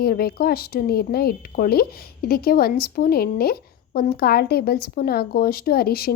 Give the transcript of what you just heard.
ನೀರು ಬೇಕೋ ಅಷ್ಟು ನೀರನ್ನ ಇಟ್ಕೊಳ್ಳಿ. ಇದಕ್ಕೆ 1 ಸ್ಪೂನ್ ಎಣ್ಣೆ, ಒಂದು 1/4 ಟೇಬಲ್ ಸ್ಪೂನ್ ಆಗುವಷ್ಟು ಅರಿಶಿಣ.